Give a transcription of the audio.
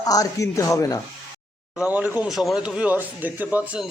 আর কিনতে হবে না। আসসালামু আলাইকুম সম্মানিত ভিউয়ার্স, দেখতে পাচ্ছেন।